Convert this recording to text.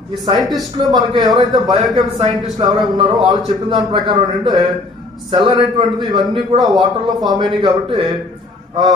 ఈ సైంటిస్టులు మనకి ఎవరైతే బయోకెమ్ సైంటిస్టులు ఎవరైతే ఉన్నారో వాళ్ళు చెప్పిన దాని ప్రకారం ఏంటంటే సెల్ అనేటువంటిది ఇవన్నీ కూడా వాటర్లో ఫామ్ అయినాయి కాబట్టి.